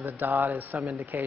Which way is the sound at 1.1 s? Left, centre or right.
Right.